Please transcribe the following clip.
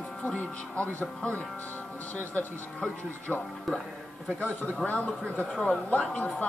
Footage of his opponent. He says that's his coach's job. If it goes to the ground, look for him to throw a lightning fast.